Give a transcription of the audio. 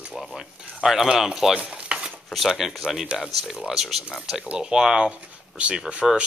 Is lovely. All right, I'm going to unplug for a second because I need to add the stabilizers, and that'll take a little while. Receiver first.